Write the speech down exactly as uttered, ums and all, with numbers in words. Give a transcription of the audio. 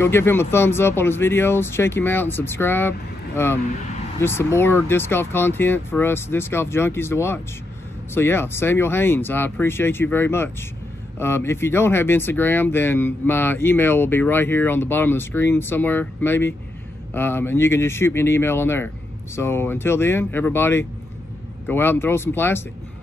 Go give him a thumbs up on his videos, check him out and subscribe. Um, just some more disc golf content for us disc golf junkies to watch. So yeah, Samuel Haynes, I appreciate you very much. Um, if you don't have Instagram, then my email will be right here on the bottom of the screen somewhere, maybe. Um, and you can just shoot me an email on there. So until then, everybody, go out and throw some plastic.